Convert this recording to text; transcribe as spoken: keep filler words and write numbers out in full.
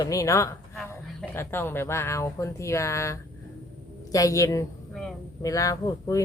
แบบนี้เนาะ ข้าว ก็ต้องแบบว่าเอาคนที่ว่า ใจเย็น แม่น เวลาพูดคุย